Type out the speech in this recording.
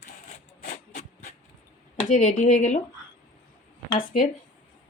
যে রেডি হয়ে গেল আজকের।